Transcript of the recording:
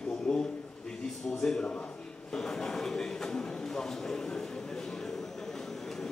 Congo de disposer de la marque.